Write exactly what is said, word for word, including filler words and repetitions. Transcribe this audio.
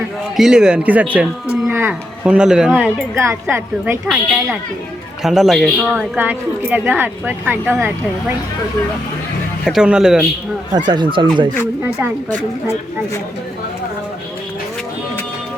কি নেবেন, কি চাচ্ছেন? না। ওড়না নেবেন? হয়, গাছ আছে ভাই, ঠান্ডা লাগে। ঠান্ডা লাগে? হয়, গা ঠিক লাগে, হাত পা ঠান্ডা হয়ে থাকে ভাই। একটা ওড়না নেবেন? আচ্ছা আসেন, চলুন যাই। না, দান করেন ভাই, আল্লাহ।